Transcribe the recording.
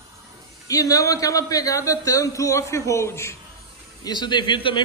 E não aquela pegada tanto off-road. Isso devido também